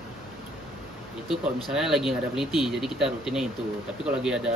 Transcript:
Itu kalau misalnya lagi nggak ada peneliti, jadi kita rutinnya itu. Tapi kalau lagi ada